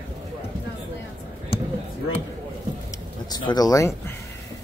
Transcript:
That's for the light.